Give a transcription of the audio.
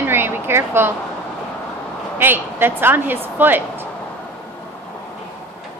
Henry, be careful. Hey, that's on his foot.